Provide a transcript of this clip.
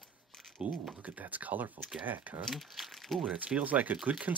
Ooh, look at that. It's colorful Gak, huh? Ooh, and it feels like a good